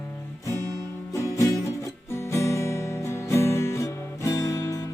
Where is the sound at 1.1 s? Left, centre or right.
Left.